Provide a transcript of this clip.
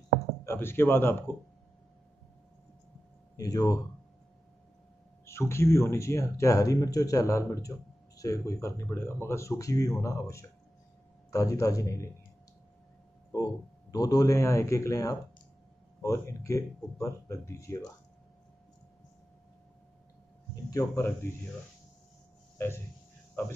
अब इसके बाद आपको ये जो सूखी हुई होनी चाहिए, चाहे हरी मिर्च हो चाहे लाल मिर्च हो, उससे कोई फ़र्क नहीं पड़ेगा, मगर सूखी हुई होना आवश्यक, ताज़ी ताज़ी नहीं लेनी है। तो दो दो लें या एक एक लें आप, और इनके ऊपर रख दीजिएगा, इनके ऊपर रख दीजिएगा ऐसे। अब।